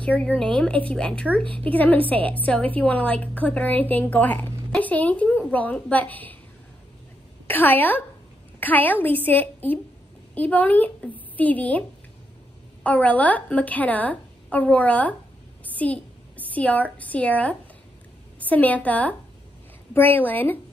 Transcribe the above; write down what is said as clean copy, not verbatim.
Hear your name if you enter, because I'm gonna say it. So if you wanna like clip it or anything, go ahead. I say anything wrong, but Kaya, Lisa, Ebony, Vivi, Aurella, McKenna, Aurora, Sierra, Samantha, Braylon.